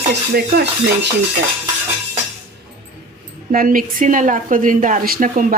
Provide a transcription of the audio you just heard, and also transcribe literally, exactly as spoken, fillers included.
ಎಷ್ಟು ಬೇಕೋ ಅಷ್ಟು ಮೆಣಸಿನ್ಕಾಯಿ. ನಾನು ಮಿಕ್ಸಿನಲ್ಲಿ ಹಾಕೋದ್ರಿಂದ ಅರಿಶಿನ ಕೊಂಬು.